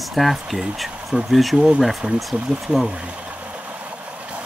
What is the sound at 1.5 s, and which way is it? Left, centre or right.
Speech, centre.